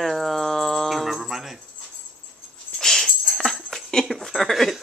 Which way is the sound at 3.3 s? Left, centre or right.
Centre.